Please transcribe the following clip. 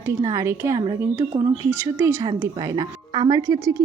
না রেখে আমরা কিন্তু কোনো কিছুতেই শান্তি পাই না। আমার ক্ষেত্রে কি।